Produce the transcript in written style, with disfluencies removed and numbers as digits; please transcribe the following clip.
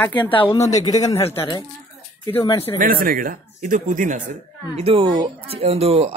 ಹಾಕಿ ಅಂತ ಒಂದೊಂದೇ ಗಿಡಗಳನ್ನು ಹೇಳ್ತಾರೆ. ಇದು ಮೆಣಸಿನ ಗಿಡ, ಇದು ಪುದೀನ ಸರ್. ಇದು ಒಂದು.